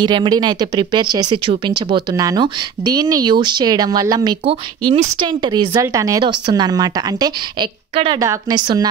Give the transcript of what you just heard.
ఈ రెమెడీని అయితే ప్రిపేర్ చేసి చూపించబోతున్నాను. దీన్ని యూజ్ చేయడం వల్ల మీకు ఇన్స్టెంట్ రిజల్ట్ అనేది వస్తుందన్నమాట. అంటే ఎక్కడ డార్క్నెస్ ఉన్నా